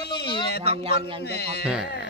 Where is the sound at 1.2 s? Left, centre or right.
Left.